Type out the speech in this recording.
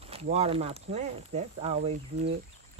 Water my plants, that's always good.